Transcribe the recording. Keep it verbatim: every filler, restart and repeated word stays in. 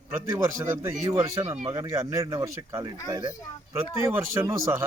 ಪ್ರತಿ ವರ್ಷದಂತೆ ಈ ವರ್ಷ ನನ್ನ ಮಗನಿಗೆ ಹನ್ನೆರಡನೇ ವರ್ಷಕ್ಕೆ ಕಾಲಿಡ್ತಾ ಇದೆ. ಪ್ರತಿ ವರ್ಷನೂ ಸಹ.